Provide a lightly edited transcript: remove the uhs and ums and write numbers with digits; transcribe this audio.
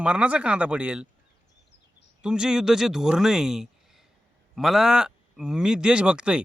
मरणाचा कांदा पडेल. तुमचे युद्धाचे धोरणं आहे. मी देशभक्त आहे.